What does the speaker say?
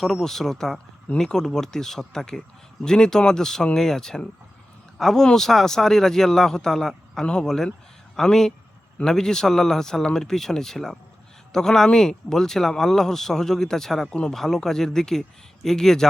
সর্বশ্রোতা নিকটবর্তী সত্তাকে, যিনি তোমাদের সঙ্গেই আছেন। আবু মুসা আশআরী রাজিয়াল্লাহ তাআলা আনহু বলেন, আমি নবীজি সাল্লাল্লাহু সাল্লামের পিছনে ছিলাম। তখন আমি বলছিলাম, আল্লাহর সহযোগিতা ছাড়া কোনো ভালো কাজের দিকে এগিয়ে যাওয়া।